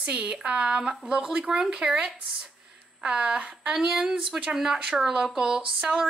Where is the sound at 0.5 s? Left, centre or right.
Right.